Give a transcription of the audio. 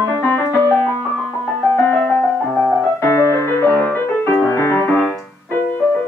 (no speech)